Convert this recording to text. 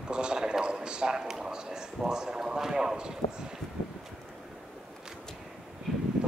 ご乗車ありがとうございました。十日町です。お忘れ物ないようご注意ください。